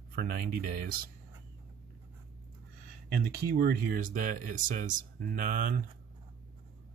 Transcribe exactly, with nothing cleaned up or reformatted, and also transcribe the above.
For ninety days. And the key word here is that it says non.